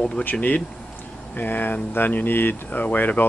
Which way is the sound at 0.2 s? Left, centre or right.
Left.